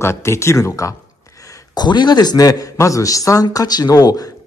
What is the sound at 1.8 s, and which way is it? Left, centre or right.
Speech, left.